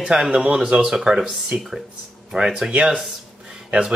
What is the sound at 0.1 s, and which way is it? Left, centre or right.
Speech, right.